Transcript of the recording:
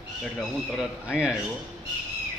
એટલે હું તરત અહીંયા આવ્યો.